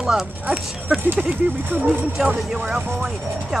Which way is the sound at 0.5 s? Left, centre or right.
Right.